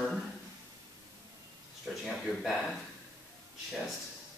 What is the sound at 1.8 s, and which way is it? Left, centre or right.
Speech, centre.